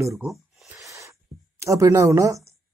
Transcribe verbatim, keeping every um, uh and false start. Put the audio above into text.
இருக்கும். அப்போ என்ன ஆகும்னா